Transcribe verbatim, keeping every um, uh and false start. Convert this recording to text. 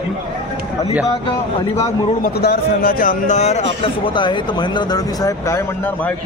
अलिबाग अलिबाग मुरुड मतदारसंघाचे आमदार आपल्यासोबत आहेत महेंद्र दळवी साहेब. काय म्हणणार? महायुती?